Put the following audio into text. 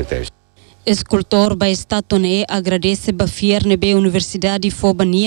Eskultór ba estátua ne'e agradese ba fiar ne'ebé universidade fó ba nia.